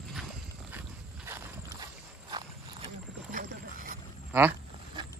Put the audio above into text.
Hah?